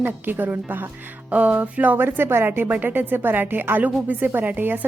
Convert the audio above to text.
नक्की करून पहा. फ्लॉवरचे पराठे, बटाट्याचे पराठे, आलू गोबीचे पराठे या.